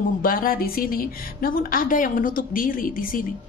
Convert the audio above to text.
Membara di sini, namun ada yang menutup diri di sini.